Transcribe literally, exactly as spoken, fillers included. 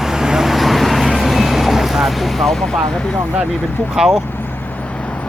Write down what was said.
หาดภูเขามาฝากครับพี่น้องด้านนี้เป็นภูเขา